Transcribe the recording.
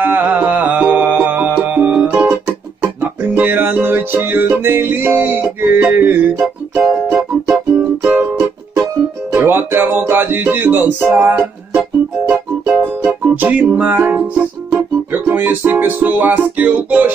Na primeira noite eu nem liguei. Deu até vontade de dançar demais. Eu conheci pessoas que eu gostei.